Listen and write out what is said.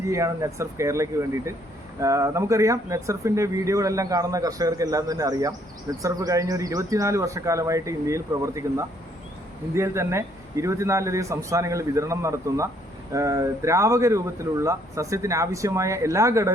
ചെയ്യാണ് നെറ്റ്സർഫ് കേരളയ്ക്ക് വേണ്ടിയിട്ട്. നമുക്കറിയാം, നെറ്റ്സർഫിന്റെ വീഡിയോകളെല്ലാം കാണുന്ന കർഷകർക്കെല്ലാം തന്നെ അറിയാം, നെറ്റ്സർഫ് കഴിഞ്ഞ ഒരു 24 വർഷക്കാലമായിട്ട് ഇന്ത്യയിൽ പ്രവർത്തിക്കുന്ന, ഇന്ത്യയിൽ തന്നെ 24ലധികം സംസ്ഥാനങ്ങളിൽ വിതരണം നടത്തുന്ന ദ്രാവക രൂപത്തിലുള്ള സസ്യത്തിനാവശ്യമായ എല്ലാ